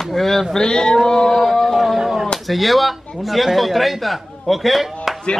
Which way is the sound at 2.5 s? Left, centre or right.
Centre.